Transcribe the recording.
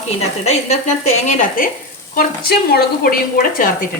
ഇതിന്റെ അകത്ത് ഇടാം. ഇതിന്റെ അകത്ത് ഞാൻ തേങ്ങേന്റെ അകത്ത് കുറച്ച് മുളക് പൊടിയും കൂടെ ചേർത്തിട്ടുണ്ട്.